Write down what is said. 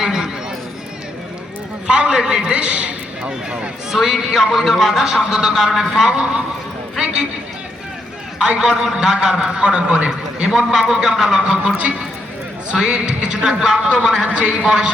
ফাউলের নির্দেশ, সুইটকে অবৈধ বাধা, সঙ্গত কারণে foul, free kick icon ঢাকার অনুকূলে। ইমন বাবুকে আমরা লক্ষ্য করছি। সুইট কিছুটা ক্লান্ত মনে হচ্ছে এই বয়সে।